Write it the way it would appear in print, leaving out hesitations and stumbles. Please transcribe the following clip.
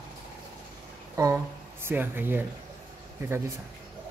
Or, c'est réel. Regardez ça.